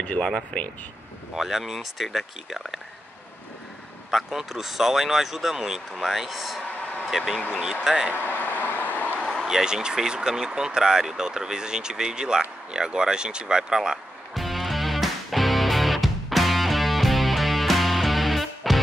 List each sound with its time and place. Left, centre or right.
0.0 s speech: left
1.3 s speech: centre
4.1 s speech: centre
8.2 s vehicle: left
9.2 s a sound: centre
9.5 s speech: centre
14.3 s music: centre